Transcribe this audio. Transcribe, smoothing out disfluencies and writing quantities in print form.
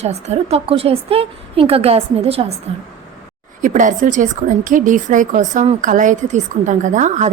చేస్తారు, తక్కువ చేస్తే ఇంకా గ్యాస్ మీద చేస్తారు. ఇప్పుడు అరిసెలు చేసుకోవడానికి డీప్ ఫ్రై కోసం కళాయి అయితే తీసుకుంటాం కదా, అది.